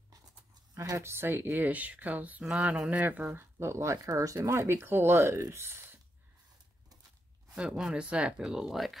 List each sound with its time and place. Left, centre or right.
0.7 s speech: right; by 2.4 s centre
2.4 s speech: centre
2.9 s speech: centre
3.5 s speech: right
7.5 s speech: centre